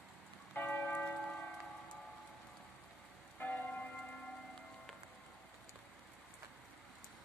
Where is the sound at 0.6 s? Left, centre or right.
Left.